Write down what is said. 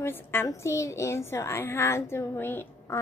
Was emptied, and so I had to wait.